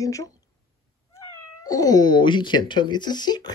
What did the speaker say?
Angel? Oh, you can't tell me. It's a secret.